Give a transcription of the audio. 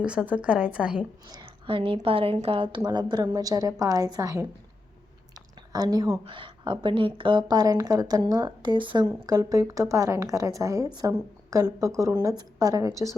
दिवसाचं करायचं आहे आणि पारायण काळात तुम्हाला ब्रह्मचर्य पाळायचं आहे. आणि हो, आपण हे पारायण करताना ते संकल्पयुक्त पारायण करायचं आहे. संकल्प करूनच पारायणाची.